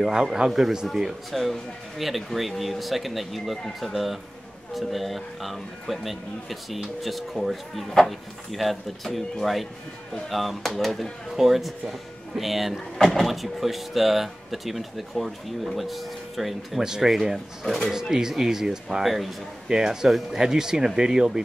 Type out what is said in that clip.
How good was the view? So we had a great view. The second that you looked into the equipment, you could see just cords beautifully. You had the tube right below the cords, and once you pushed the tube into the cords view, it went straight into Went straight in. So it was easy as pie. Very easy. Yeah. So had you seen a video before?